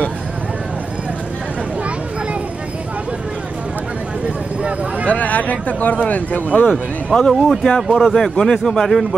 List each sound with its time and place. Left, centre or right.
5.0 s speech: left
7.1 s speech: centre
7.6 s speech: centre